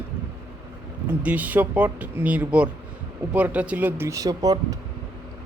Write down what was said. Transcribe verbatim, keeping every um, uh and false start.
দৃশ্যপট নির্ভর, উপরটা ছিল দৃশ্যপট।